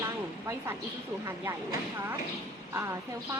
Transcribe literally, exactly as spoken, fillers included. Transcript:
ลังบริษัทอีซูซุหาดใหญ่นะคะ อ่าเซลฟ้า